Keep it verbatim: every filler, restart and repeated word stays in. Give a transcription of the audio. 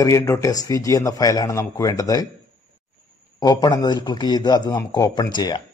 Dot S V G എന്ന ഫയലാണ് നമുക്ക് വേണ്ടത്. ഓപ്പൺ എന്നതിൽ ക്ലിക്ക് ചെയ്ത് അത് നമുക്ക് ഓപ്പൺ ചെയ്യാം.